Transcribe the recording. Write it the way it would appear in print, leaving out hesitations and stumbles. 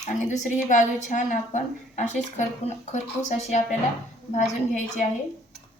आणि दुसरी ही बाजू छान आपण अशीच खरपूस अशी आपल्याला भाजून घ्यायची आहे.